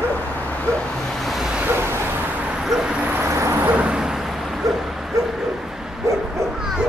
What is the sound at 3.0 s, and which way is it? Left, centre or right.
Vehicle, right.